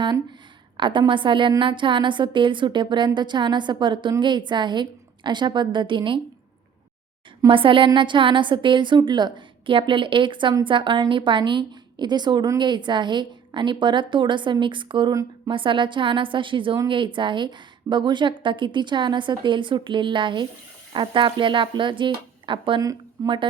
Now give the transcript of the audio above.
आता मसाल्यांना छान असं तेल सुटेपर्यंत छान असं परतून घ्यायचं आहे. अशा पद्धतीने मसाल्यांना छान असं तेल सुटलं की आपल्याला 1 चमचा अळणी पाणी इथे सोडून घ्यायचं आहे आणि परत थोडंसं मिक्स करून मसाला छान असा शिजवून घ्यायचा आहे. बघू शकता किती छान असं तेल सुटलेलं आहे. आता आपल्याला आपलं जे आपण मटण